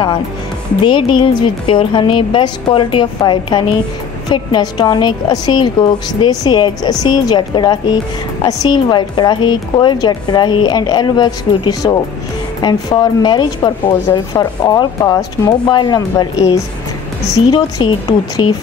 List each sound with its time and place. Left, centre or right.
0.8 s a woman's voice: centre